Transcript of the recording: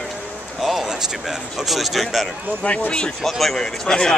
Oh, that's too bad. Hope she's doing better. Thank you. Appreciate it. Oh, wait, wait, wait.